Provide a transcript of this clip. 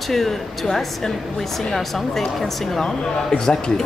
To us and we sing our song, they can sing along. Exactly.